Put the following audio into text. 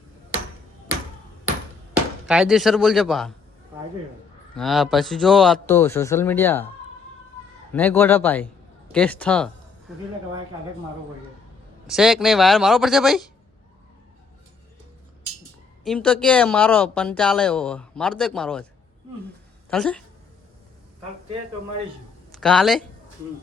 કાયદેસર બોલજે પા. હા, પછી જો આજ તો સોશિયલ મીડિયા નહીં ગોઠા પાઈ કેસ થ. શેક નહીં, વાયર મારો પડશે ભાઈ. એમ તો કે મારો પણ ચાલે એવો મારો તો એક મારો જ ચાલશે. કાલે.